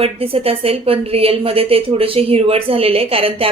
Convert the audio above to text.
दिसत असेल पण रिअलमध्ये ते थोडेसे हिरवट झालेले, कारण त्या.